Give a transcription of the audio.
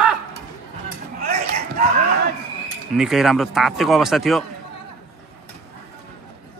निकै राम्रो तातेको अवस्था थियो।